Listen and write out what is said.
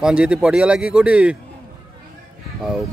କ'ଣ ଜିତି ପଡ଼ିଗଲା କି କୋଉଠି? ହଉ।